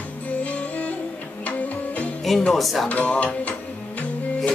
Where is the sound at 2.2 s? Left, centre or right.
Centre.